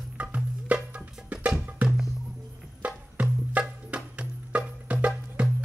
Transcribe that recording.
(no speech)